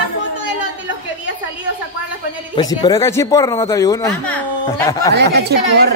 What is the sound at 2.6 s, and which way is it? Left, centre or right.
Speech, centre.